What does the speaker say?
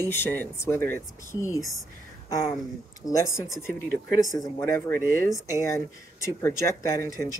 Patience, whether it's peace, less sensitivity to criticism, whatever it is, and to project that intention.